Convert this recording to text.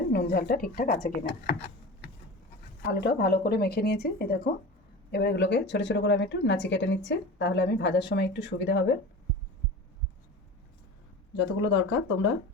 নুন ঝালটা ঠিকঠাক আছে কিনা। আলুটা ভালো করে মেখে নিয়েছি, এই দেখো। এবার এগুলোকে ছোটো ছোটো করে আমি একটু নাচি কেটে নিচ্ছি, তাহলে আমি ভাজার সময় একটু সুবিধা হবে। যতগুলো দরকার তোমরা।